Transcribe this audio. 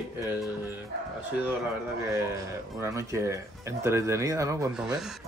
Ha sido la verdad que una noche entretenida, ¿no? Cuanto menos.